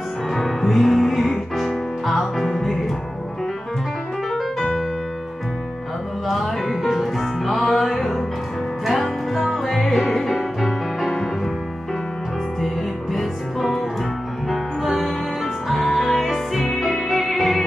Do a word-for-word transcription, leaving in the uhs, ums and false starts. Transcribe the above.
Reach out to me, and the light smile tenderly. Still peaceful glimpse I see.